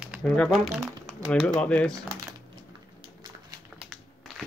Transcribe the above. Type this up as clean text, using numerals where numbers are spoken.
You want to grab one? And they look like this.